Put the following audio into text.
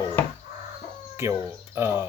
เกี่ยว